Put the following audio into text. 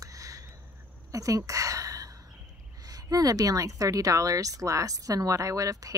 I think it ended up being like $30 less than what I would have paid.